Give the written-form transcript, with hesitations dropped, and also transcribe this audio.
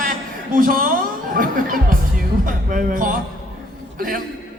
บูชอง ไม่ไม่ ขออะไรนะ